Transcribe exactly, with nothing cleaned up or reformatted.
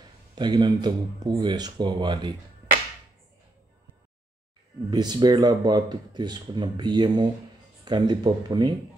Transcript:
తగినంత ఉప్పు వేసుకోవాలి. బిసిబేళాబాత్కు తీసుకున్న బియ్యము, కందిపప్పుని.